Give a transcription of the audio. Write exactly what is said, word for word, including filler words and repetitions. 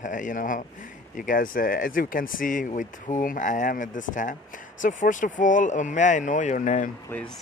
You know, you guys, uh, as you can see with whom I am at this time. So first of all, uh, may I know your name, please?